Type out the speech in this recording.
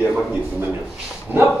Магнитный момент. На